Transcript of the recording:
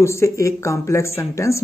उससे एक complex sentence.